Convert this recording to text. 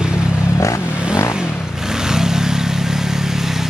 (no speech)